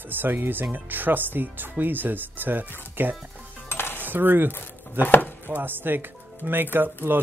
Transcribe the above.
So using trusty tweezers to get through the plastic makeup.